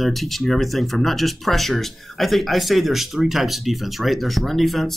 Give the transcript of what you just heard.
They're teaching you everything from not just pressures. I think I say there's three types of defense, right? There's run defense.